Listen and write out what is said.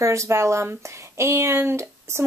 Vellum, and some